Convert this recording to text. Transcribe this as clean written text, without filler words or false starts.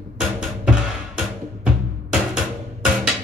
(no speech)